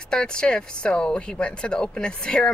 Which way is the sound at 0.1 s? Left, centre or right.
Centre.